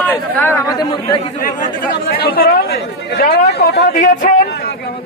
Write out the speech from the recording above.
সুতরাং যারা কথা দিয়েছেন।